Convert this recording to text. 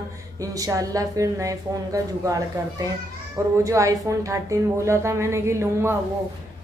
इंशाल्लाह फिर नए फ़ोन का जुगाड़ करते हैं। और वो जो आईफोन 13 बोला था मैंने कि लूँगा, वो।